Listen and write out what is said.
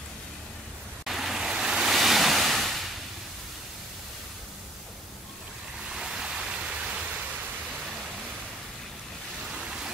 (no speech)